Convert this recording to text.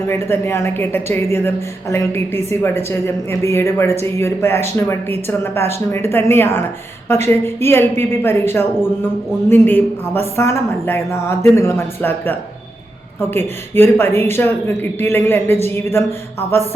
വേണ്ടി തന്നെയാണ് കെടെറ്റ് എഴുതിയത്, അല്ലെങ്കിൽ TTC പഠിച്ച് BEd പഠിച്ച് ഈ ഒരു പാഷന് വേണ്ടി, ടീച്ചർ എന്ന പാഷന് വേണ്ടി തന്നെയാണ്. പക്ഷേ ഈ LPP പരീക്ഷ ഒന്നിന്റെയും അവസാനമല്ല എന്ന് ആദ്യം നിങ്ങൾ മനസ്സിലാക്കുക. ഓക്കെ, ഈ ഒരു പരീക്ഷ കിട്ടിയില്ലെങ്കിൽ എന്റെ ജീവിതം.